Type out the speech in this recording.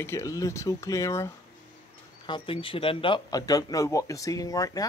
Make it a little clearer how things should end up. I don't know what you're seeing right now.